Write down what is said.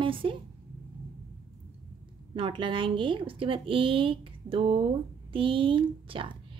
ऐसे नॉट लगाएंगे। उसके बाद 1 2 3 4।